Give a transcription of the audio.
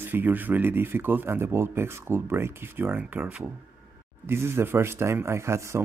Figure is really difficult and the ball pegs could break if you aren't careful. This is the first time I had so